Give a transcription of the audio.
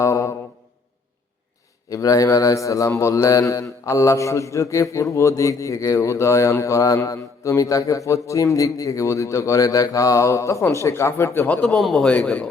ইব্রাহিম আলাইহিস সালাম বললেন, আল্লাহ সূর্যকে পূর্ব দিক থেকে উদয়ন করান, তুমি তাকে পশ্চিম দিক থেকে উদিত করে দেখাও। তখন সে কাফেরটি হতভম্ব হয়ে গেল।